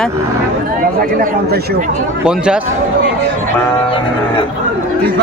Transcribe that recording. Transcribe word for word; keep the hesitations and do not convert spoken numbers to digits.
বেচা কিনা পঞ্চাশ। পঞ্চাশ।